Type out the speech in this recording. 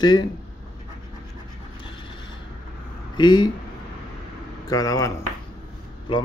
Y caravana. Lo